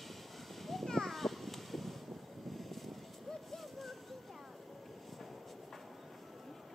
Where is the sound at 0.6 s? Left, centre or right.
Centre.